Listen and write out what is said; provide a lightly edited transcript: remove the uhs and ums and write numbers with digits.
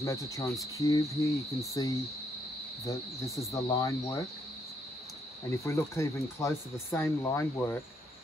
Metatron's cube here. You can see that this is the line work. And if we look even closer, the same line work.